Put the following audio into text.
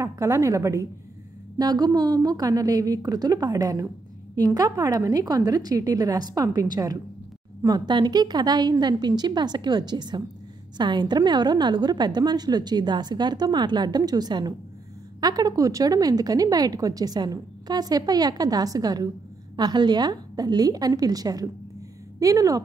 అక్కలా నిలబడి నగుమోము కనలేవి కృతులు పాడాను. ఇంకా పాడమని కొందరు చీటీలు రాసి పంపించారు. మొత్తానికి కథ అయిందనిపించి బసకి వచ్చేసాం. సాయంత్రం ఎవరో నలుగురు పెద్ద మనుషులు వచ్చి దాసుగారితో మాట్లాడడం చూశాను. అక్కడ కూర్చోవడం ఎందుకని బయటకు వచ్చేశాను. కాసేపు అయ్యాక దాసుగారు అహల్య తల్లి అని పిలిచారు. నేను